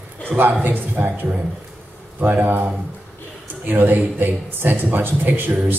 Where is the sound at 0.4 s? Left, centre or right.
Right.